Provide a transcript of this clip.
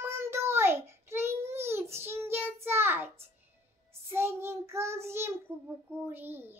Amândoi, răniți și înghețați, să ne încălzim cu bucurie.